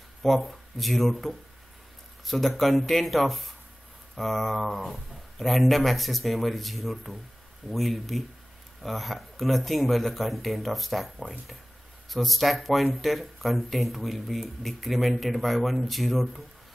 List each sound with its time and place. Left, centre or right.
0.4 s speech: centre
2.2 s speech: centre